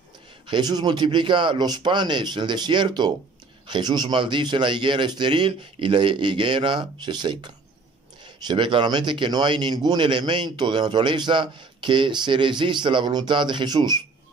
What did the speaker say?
Jesús multiplica los panes en el desierto. Jesús maldice la higuera estéril y la higuera se seca. Se ve claramente que no hay ningún elemento de la naturaleza que se resista a la voluntad de Jesús.